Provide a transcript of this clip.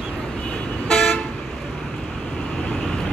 (no speech)